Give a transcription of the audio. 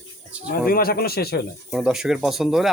মানে 2 মাস এখনো শেষ হয় না। কোনো দর্শকের পছন্দ হলে।